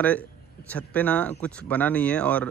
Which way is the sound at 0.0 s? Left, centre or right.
Centre.